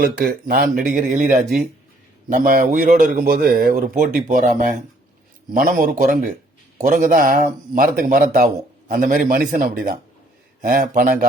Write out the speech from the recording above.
உங்களுக்கு நான் நடிகர் எலிராஜி. நம்ம உயிரோடு இருக்கும்போது ஒரு போட்டி போகாம, மனம் ஒரு குரங்கு, குரங்கு தான் மரத்துக்கு மரம் தாவும். அந்த மாதிரி மனுஷன் அப்படி தான். பணம்.